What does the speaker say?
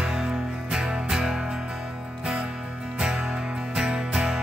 (no speech)